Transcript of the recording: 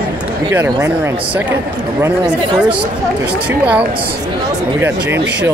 We got a runner on second, a runner on first. There's two outs, and we got James Schill.